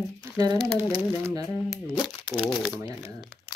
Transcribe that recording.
Oh, mamaya na.